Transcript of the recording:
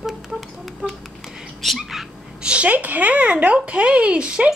Shake hand, okay, shake.